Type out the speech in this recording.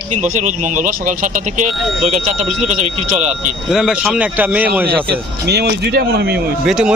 একদিন বসে রোজ মঙ্গলবার সকাল 7টা থেকে বৈকাল 4টা পর্যন্ত বেচা বিক্রি চলে আর কি। ইব্রাহিম ভাই, সামনে একটা মেয়ে মহিষ আছে। মেয়ে মহিষ দুইটাই মনে হয় মেয়ে মহিষ। বেটি।